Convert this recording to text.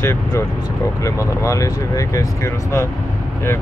Šiaip, žodžiu, sakau, klima normaliai veikia, išskyrus, na, jeigu.